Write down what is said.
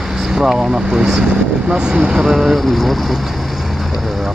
Справа находится 15 микрорайон, и вот тут.